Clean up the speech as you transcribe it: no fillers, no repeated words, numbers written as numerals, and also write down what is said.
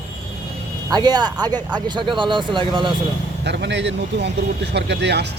আগে আগে আগে সরকার ভালো আসলো, আগে ভালো আসলো। তার মানে এই যে নতুন অন্তর্বর্তী সরকার যে আসছে।